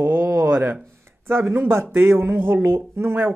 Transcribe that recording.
Fora, sabe? Não bateu, não rolou, não é o